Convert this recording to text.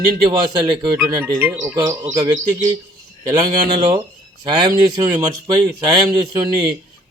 ఇంటింటి వాసాలు ఎక్కువ పెట్టడం అంటే ఇది ఒక వ్యక్తికి తెలంగాణలో సాయం చేసిన మర్చిపోయి సాయం చేసిన.